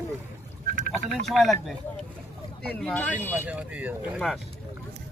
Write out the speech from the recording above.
কতদিন সময় লাগবে? 3 মাস। 3 মাস।